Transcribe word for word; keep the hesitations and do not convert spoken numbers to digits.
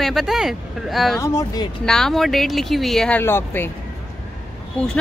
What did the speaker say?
पता है नाम और डेट, नाम और डेट लिखी हुई है हर लॉक पे। पूछना।